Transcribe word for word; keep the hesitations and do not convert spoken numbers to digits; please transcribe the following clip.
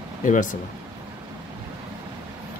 এইবাৰ চাবা।